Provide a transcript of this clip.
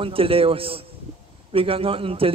Nothing to lose. We got nothing to